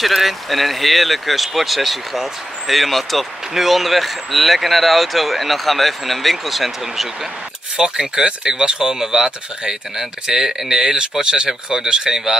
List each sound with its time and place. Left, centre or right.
0.0 s speech: centre
7.7 s speech: centre